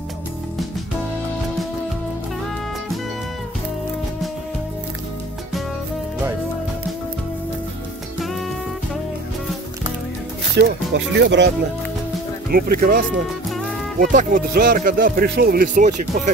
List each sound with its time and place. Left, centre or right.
8.2 s music: centre
10.6 s speech: right